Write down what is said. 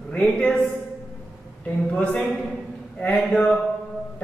Rate is 10% and